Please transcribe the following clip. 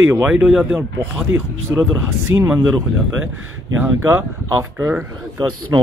ये वाइट हो जाते हैं और बहुत ही खूबसूरत और हसीन मंजर हो जाता है यहाँ का after the snow.